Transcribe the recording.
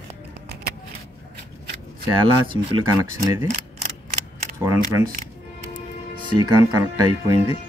చాలా simple connection ఇది. చూడండి ఫ్రెండ్స్, సీకాన్ కనెక్ట్ అయిపోయింది.